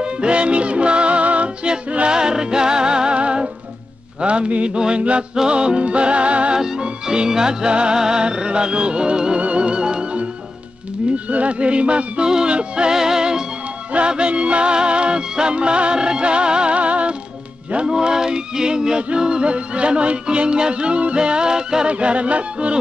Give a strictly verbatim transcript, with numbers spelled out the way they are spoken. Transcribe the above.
De mis noches largas, camino en las sombras sin hallar la luz. Mis lágrimas dulces saben más amargas. Ya no hay quien me ayude, ya no hay quien me ayude a cargar la cruz.